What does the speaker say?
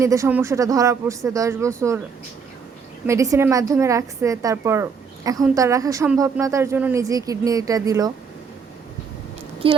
কিডনিতে সমস্যাটা ধরা পড়ছে, 10 বছর মেডিসিনের মাধ্যমে রাখছে, তারপর এখন তার রাখা সম্ভব না, তার জন্য নিজেই কিডনিটা দিল। কি।